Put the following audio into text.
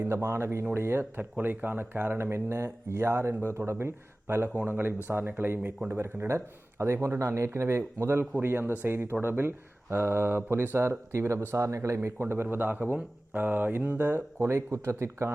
இந்த மாணவியினுடைய தற்கொலைக்கான காரணம் என்ன, யார் என்பது தொடர்பில் பல கோணங்களில் விசாரணைகளை மேற்கொண்டு வருகின்றனர். அதேபோன்று நான் ஏற்கனவே முதல் கூறிய அந்த செய்தி தொடர்பில் போலீசார் தீவிர விசாரணைகளை மேற்கொண்டு வருவதாகவும் இந்த கொலை குற்றத்திற்கான